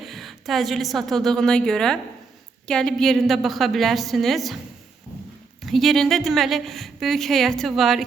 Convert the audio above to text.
Təcili satıldığına görə gəlib yerində baxa bilərsiniz. Yerində deməli böyük həyəti var.